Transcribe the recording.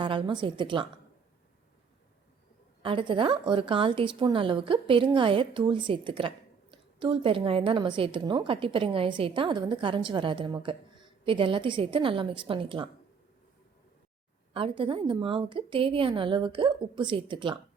தாராளமாக சேர்த்துக்கலாம். அடுத்ததாக ஒரு 1/4 டீஸ்பூன் அளவுக்கு பெருங்காய தூள் சேர்த்துக்கிறேன். தூள் பெருங்காயம் தான் நம்ம சேர்த்துக்கணும். கட்டி பெருங்காயம் சேர்த்தா அது வந்து கரைஞ்சி வராது நமக்கு. இப்போ இது எல்லாத்தையும் சேர்த்து நல்லா மிக்ஸ் பண்ணிக்கலாம். அடுத்ததாக இந்த மாவுக்கு தேவையான அளவுக்கு உப்பு சேர்த்துக்கலாம்.